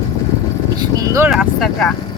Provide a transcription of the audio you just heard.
কি সুন্দর রাস্তাটা।